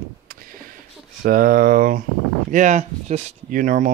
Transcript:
So yeah, just your normal